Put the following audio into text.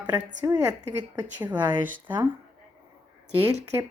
Працює, а ти відпочиваєш, так? Тільки.